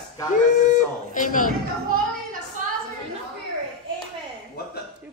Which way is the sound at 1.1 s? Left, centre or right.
Left.